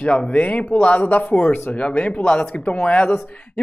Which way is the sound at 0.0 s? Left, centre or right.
Left.